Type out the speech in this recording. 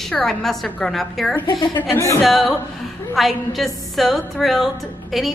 Sure, I must have grown up here. And so I'm just so thrilled.